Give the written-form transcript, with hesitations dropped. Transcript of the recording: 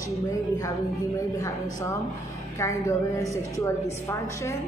He may be having some kind of a sexual dysfunction.